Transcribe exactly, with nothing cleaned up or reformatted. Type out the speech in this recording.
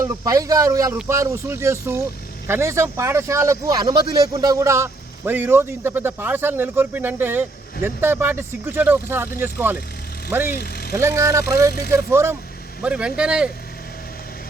పైగా ఇవాళ రూపాయలు వసూలు చేస్తూ కనీసం పాఠశాలకు అనుమతి లేకుండా కూడా మరి ఈరోజు ఇంత పెద్ద పాఠశాల నెలకొల్పిందంటే ఎంత పాటి సిగ్గుచేటో ఒకసారి అర్థం చేసుకోవాలి. మరి తెలంగాణ private teacher forum మరి వెంటనే.